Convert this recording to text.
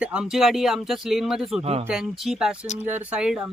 आमची गाडी आमच्याच लेनमध्येच होती. त्यांची पॅसेंजर साईड.